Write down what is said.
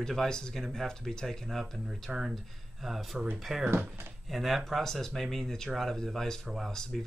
Your device is going to have to be taken up and returned for repair, and that process may mean that you're out of a device for a while. So be